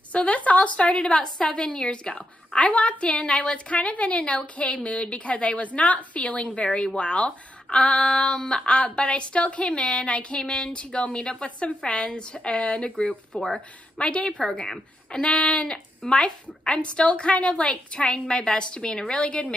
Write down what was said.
So this all started about 7 years ago. I walked in, I was kind of in an okay mood because I was not feeling very well. But I still came in. I came in to go meet up with some friends and a group for my day program. And then I'm still kind of like trying my best to be in a really good mood.